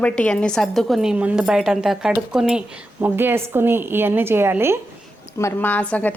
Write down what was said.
కాబట్టి ఇవన్నీ సర్దుకుని ముందు బయట అంతా కడుక్కొని ముగ్గు వేసుకుని ఇవన్నీ చేయాలి. మరి మా సంగతి.